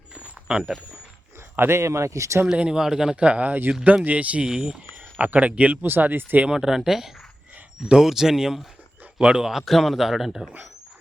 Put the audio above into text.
అంటారు. అదే మనకి ఇష్టం లేని వాడు కనుక యుద్ధం చేసి అక్కడ గెలుపు సాధిస్తే ఏమంటారు అంటే దౌర్జన్యం, వాడు ఆక్రమణదారుడు అంటారు.